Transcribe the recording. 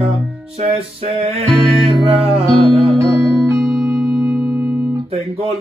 Se cerrará. Tengo.